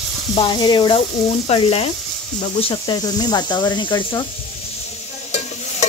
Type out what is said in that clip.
बाहेर एवढा ऊन पडलाय, बघू शकताय तुम्ही वातावरण इकडचं.